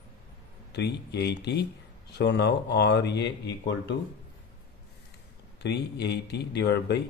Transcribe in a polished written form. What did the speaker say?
380. So now RA equal to 380 divided by